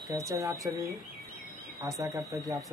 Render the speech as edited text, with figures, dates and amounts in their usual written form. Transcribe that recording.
कैसे हैं आप सभी? आशा करते हैं कि आप।